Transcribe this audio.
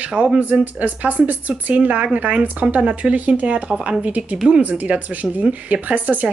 Schrauben sind, es passen bis zu 10 Lagen rein. Es kommt dann natürlich hinterher drauf an, wie dick die Blumen sind, die dazwischen liegen. Ihr presst das ja